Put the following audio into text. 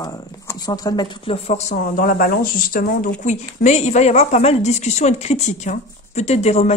Ils sont en train de mettre toute leur force dans la balance, justement. Donc oui, mais il va y avoir pas mal de discussions et de critiques. Hein. Peut-être des